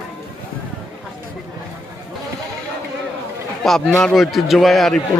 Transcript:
পাবনার ঐতিহ্যবাহী আরিপুর।